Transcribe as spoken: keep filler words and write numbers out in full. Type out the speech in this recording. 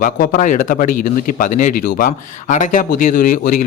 കൊപ്ര എടുത്തപടി ഇരുന്നൂറ്റി പതിനേഴ് രൂപ. അടയ്ക്ക പുതിയതൊരു ഒരു.